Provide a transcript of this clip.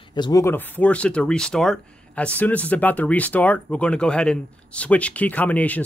is we're going to force it to restart. As soon as it's about to restart, we're going to go ahead and switch key combinations.